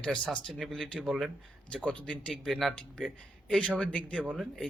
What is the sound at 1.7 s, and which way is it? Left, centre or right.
Speech, left.